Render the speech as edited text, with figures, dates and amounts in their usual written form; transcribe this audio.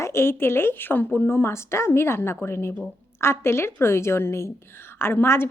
এই তেলেই সম্পূর্ণ মাছটা আমি রান্না করে নেব, আর তেলের প্রয়োজন নেই। আর মাছ।